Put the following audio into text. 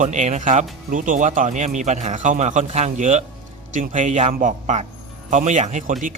คนเองนะครับ รู้ตัวว่าตอนนี้มีปัญหาเข้ามาค่อนข้างเยอะ จึงพยายามบอกปัด เพราะไม่อยากให้คนที่